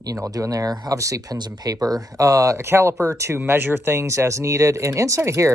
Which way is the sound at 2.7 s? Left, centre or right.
Right.